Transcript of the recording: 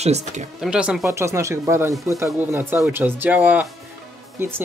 Wszystkie. Tymczasem podczas naszych badań płyta główna cały czas działa. Nic nie